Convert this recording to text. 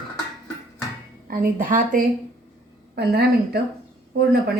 आणि 10 ते 15 मिनटं पूर्णपणे.